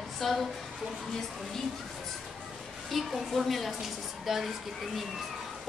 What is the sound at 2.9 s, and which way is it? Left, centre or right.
A woman's voice, centre.